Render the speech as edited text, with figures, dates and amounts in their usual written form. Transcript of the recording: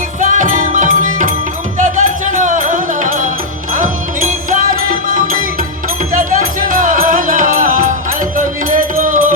सारे माऊली तुमच्या दर्शनाला, आम्ही सारे माऊली तुमच्या दर्शनाला, ऐकविले तो.